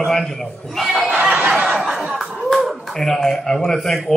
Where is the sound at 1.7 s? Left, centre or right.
Centre.